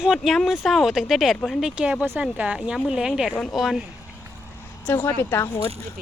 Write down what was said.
หดยามมื้อเช้าตั้งแต่แดดบ่ทันได้แก่บ่ซั่นก็ยามมื้อแลงแดดอ่อนๆจั่งค่อยเป็นตาหด